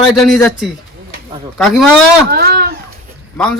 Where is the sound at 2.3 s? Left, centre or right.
Right.